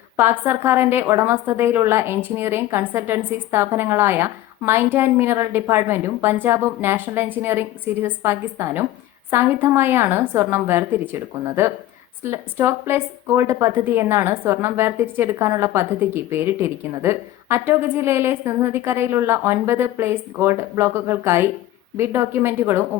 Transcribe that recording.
പാക് സർക്കാരിന്റെ ഉടമസ്ഥതയിലുള്ള engineering consultancy സ്ഥാപനങ്ങളായ mines and mineral ഡിപ്പാർട്ട്മെന്റും പഞ്ചാബും national engineering services പാകിസ്ഥാനും സംയുക്തമായാണ് സ്വർണം വേർതിരിച്ചെടുക്കുന്നത്. Stock place gold പദ്ധതി എന്നാണ് സ്വർണം വേർതിരിച്ചെടുക്കാനുള്ള പദ്ധതിക്ക് പേരിട്ടിരിക്കുന്നത്. അറ്റോക് ജില്ലയിലെ സിന്ധു നദിക്കരയിലുള്ള 9 പ്ലേസർ ഗോൾഡ് ബ്ലോക്കുകൾക്കായി ബിഡ് ഡോക്യുമെന്റുകളും.